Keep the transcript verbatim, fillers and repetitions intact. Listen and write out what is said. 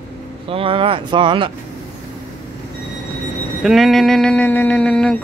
送完了，送完了。